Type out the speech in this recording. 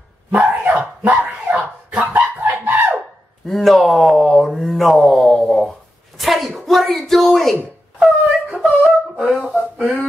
Mario! Mario! Come back right now! No, no. Teddy, what are you doing?